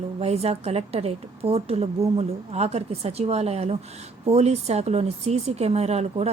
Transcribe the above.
Vizag collectorate, పోర్టుల భూములు, ఆఖరికి సచివాలయాలు, పోలీస్ శాఖలోని సీసీ కెమెరాలు కూడా.